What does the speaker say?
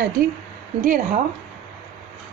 هادي نديرها.